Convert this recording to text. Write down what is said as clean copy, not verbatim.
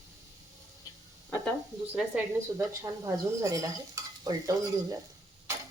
आता दुसऱ्या साईडने सुद्धा छान भाजून झालेला आहे, पलटवून घेऊयात.